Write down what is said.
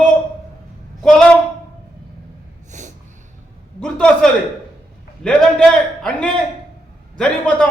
కులం గుర్తు వస్తుంది, లేదంటే అన్నీ జరిగిపోతూ.